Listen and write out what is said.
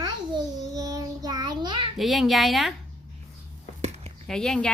อย่าแย่งยายนะ อย่าแย่งยายนะ อย่าแย่งยาย.